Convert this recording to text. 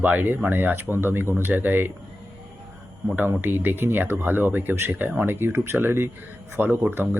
বাইরে, মানে আজ পর্যন্ত আমি কোনো জায়গায় মোটামুটি দেখিনি এত ভালোভাবে কেউ শেখায়। অনেক ইউটিউব চ্যানেলই ফলো করতাম।